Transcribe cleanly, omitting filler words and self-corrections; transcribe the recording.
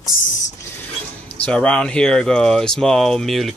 So around here I got a small milk.